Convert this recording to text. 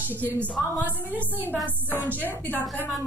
Şekerimiz. Aa, malzemeleri sayayım ben size önce. Bir dakika hemen.